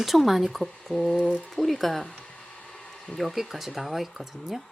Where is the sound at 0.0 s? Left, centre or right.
Centre.